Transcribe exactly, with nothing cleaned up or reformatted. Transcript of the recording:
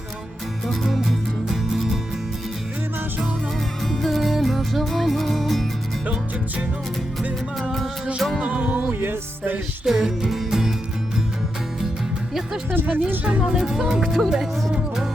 Tą dziewczyną Wymarzoną, wymarzoną. Tą dziewczyną wymarzoną jesteś ty. Ja coś tam pamiętam, ale są któreś.